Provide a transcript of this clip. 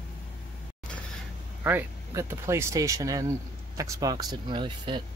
Alright, got the PlayStation and Xbox didn't really fit.